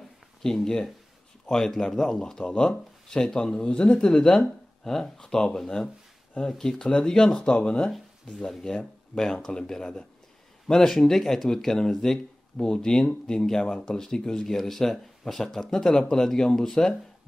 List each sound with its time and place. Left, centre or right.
0.4 s speech: centre
8.3 s speech: centre